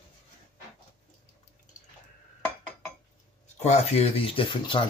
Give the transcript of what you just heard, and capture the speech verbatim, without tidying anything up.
Quite a few of these different types.